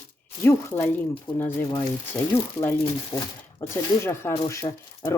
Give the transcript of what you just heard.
Юхла лімпу називається. Юхла лімпу. Оце дуже хороша.